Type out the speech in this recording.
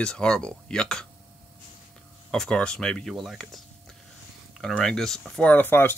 Is horrible. Yuck. Of course, maybe you will like it. Gonna rank this 4 out of 5.